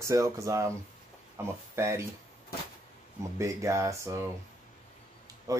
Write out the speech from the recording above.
XL because I'm a fatty. I'm a big guy, so. Oh.